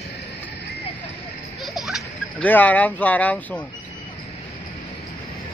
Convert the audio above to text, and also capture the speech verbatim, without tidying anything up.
अरे आराम से आराम से।